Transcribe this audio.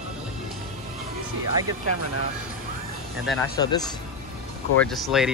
See, I get camera now. And then I saw this gorgeous lady.